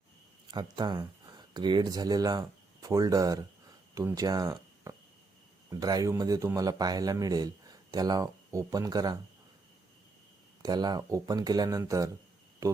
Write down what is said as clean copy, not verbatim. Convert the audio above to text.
आत्ता क्रिएट झालेला फोल्डर तुमच्या ड्राईव्हमध्ये तुम्हाला पाहायला मिळेल. त्याला ओपन करा. त्याला ओपन केल्यानंतर तो.